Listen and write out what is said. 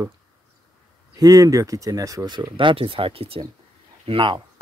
Hii ndio kitchen ya shosho. That is her kitchen. Now.